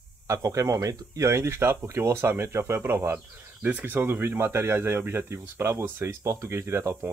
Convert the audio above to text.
A qualquer momento, e ainda está, porque o orçamento já foi aprovado. Descrição do vídeo, materiais aí objetivos para vocês, português direto ao ponto.